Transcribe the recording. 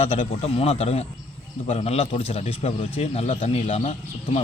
தடவை போட்டால் மூணாவது தடவை வந்து பாருங்கள், நல்லா தொடச்சிடறேன். டிஷ் பேப்பர் வச்சு நல்லா தண்ணி இல்லாமல் சுத்தமாக.